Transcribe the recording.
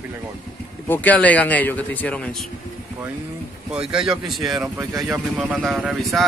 ¿Y por qué alegan ellos que te hicieron eso? Porque ellos quisieron, porque ellos mismos me mandan a revisar.